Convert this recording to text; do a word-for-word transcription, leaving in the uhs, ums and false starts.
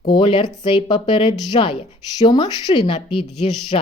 Колір цей попереджає, що машина під'їжджає.